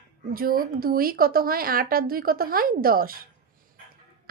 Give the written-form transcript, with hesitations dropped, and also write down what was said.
যোগ 2 কত হয়? 8 আর 2 কত হয়? 10।